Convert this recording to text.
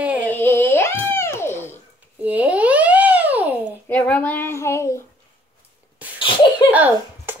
Yeah. Yeah. Hey. Oh.